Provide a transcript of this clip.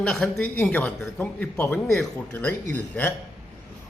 நகர்ந்து இங்கே வந்திருக்கும். இப்பவும் நேர்கோட்டில் இல்லை.